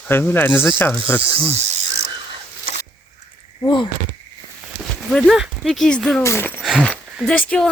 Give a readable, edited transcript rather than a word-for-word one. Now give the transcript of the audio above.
Хай гуляй, не затягуй фрикціон. Воу. Видно, який здоровий? Десь.